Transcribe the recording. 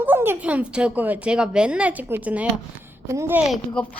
항공기 편 저거 제가 맨날 찍고 있잖아요. 근데 그거.